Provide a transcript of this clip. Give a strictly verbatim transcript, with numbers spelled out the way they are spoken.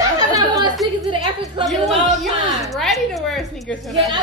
I have not worn sneakers to the African club in a long time. You was ready to wear sneakers. Yeah,